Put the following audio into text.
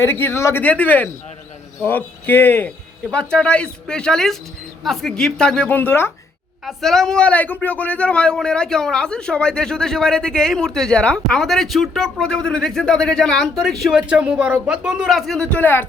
এটা কি লগে দিয়ে দিবেন? ওকে, এই বাচ্চাটা স্পেশালিস্ট, আজকে গিফট থাকবে বন্ধুরা। আসসালামু আলাইকুম প্রিয় কলেজের ভাই বোনেরা, কেমন আছেন সবাই? দেশ ও দেশের বাইরে থেকে এই মুহূর্তে যারা আমাদের এই ছোট্ট প্রতিবেদন দেখছেন তাদেরকে জানা আন্তরিক শুভেচ্ছা মুবারকবাদ। বন্ধুরা, আজকে কিন্তু চলে আসছে।